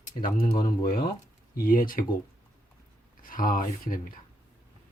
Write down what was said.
남는 거는 뭐예요? 2의 제곱 4 이렇게 됩니다.